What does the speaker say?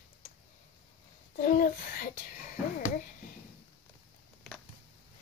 Then I'm going to put her.